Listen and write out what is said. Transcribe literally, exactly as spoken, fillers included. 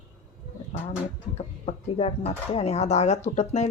पहा, मी पक्की गाठ मारते आणि हा धागा तुटत नाही.